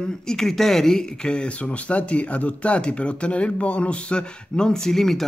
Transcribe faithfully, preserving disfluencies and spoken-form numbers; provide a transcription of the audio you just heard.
I criteri che sono stati adottati per ottenere il bonus non si limitano